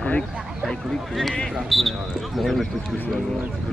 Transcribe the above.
Tady kolik to?